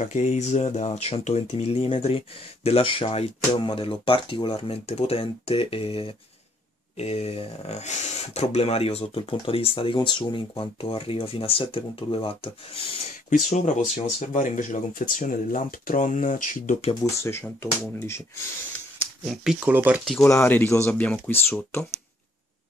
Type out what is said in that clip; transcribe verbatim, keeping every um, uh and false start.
Case da centoventi millimetri della Schiit, un modello particolarmente potente e, e problematico sotto il punto di vista dei consumi, in quanto arriva fino a sette virgola due watt. Qui sopra possiamo osservare invece la confezione dell'Amptron C W seicentoundici. Un piccolo particolare di cosa abbiamo qui sotto.